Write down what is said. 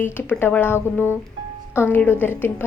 അനുഗ്രഹിക്കപ്പെട്ടവളാകുന്നു. അങ്ങയുടെ ഉദരത്തിൻ.